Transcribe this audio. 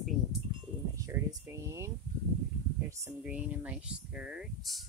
Green. See, my shirt is green. There's some green in my skirt.